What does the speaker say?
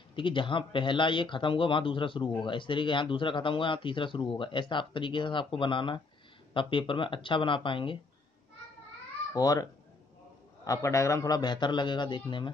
देखिए जहाँ पहला ये ख़त्म हुआ वहाँ दूसरा शुरू होगा, इस तरीके यहाँ दूसरा ख़त्म हुआ यहाँ तीसरा शुरू होगा। ऐसा आप तरीके से आपको बनाना है तो आप पेपर में अच्छा बना पाएंगे और आपका डायग्राम थोड़ा बेहतर लगेगा देखने में।